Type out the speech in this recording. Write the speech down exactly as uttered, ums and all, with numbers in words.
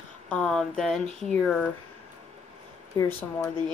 Um, then here, here's some more of the